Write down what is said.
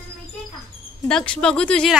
दक्ष, बघू तुझी.